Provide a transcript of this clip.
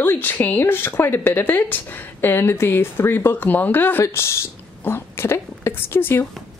Really changed quite a bit of it in the 3-book manga, which, well, could I excuse you?